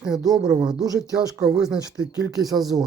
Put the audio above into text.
Добривах дуже тяжко визначити кількість азоту.